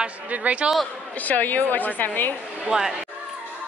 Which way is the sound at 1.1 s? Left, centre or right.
Left.